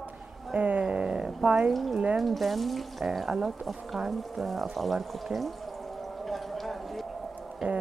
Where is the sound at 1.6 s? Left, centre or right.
Centre.